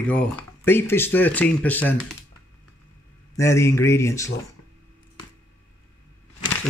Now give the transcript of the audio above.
We go. Beef is 13%. They're the ingredients, look. So